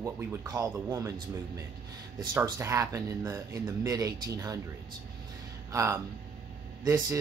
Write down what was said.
What we would call the woman's movement that starts to happen in the mid 1800s. This